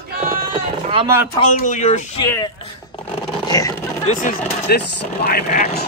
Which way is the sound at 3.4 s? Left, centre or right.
Centre.